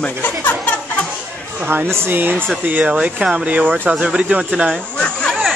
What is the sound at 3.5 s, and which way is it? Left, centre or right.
Speech, right.